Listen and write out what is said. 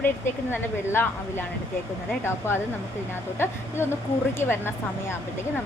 ഇവിടെ എടുത്തേക്കുന്നത് നല്ല വെള്ള അവിലാണ് എടുത്തേക്കുന്നത് കേട്ടോ. അപ്പോൾ അത് നമുക്ക് ഇതിനകത്തോട്ട് ഇതൊന്ന് കുറുകി വരുന്ന സമയമാകുമ്പോഴത്തേക്ക്.